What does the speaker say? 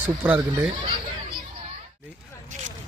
சூப்பராக இருக்குண்டு.